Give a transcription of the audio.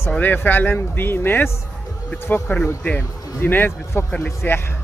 السعودية فعلا دي ناس بتفكر لقدام، دي ناس بتفكر للسياحة.